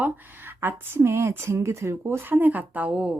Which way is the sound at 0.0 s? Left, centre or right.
Right.